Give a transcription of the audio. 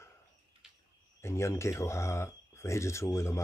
أن ينكحها فهجرته إلى ما.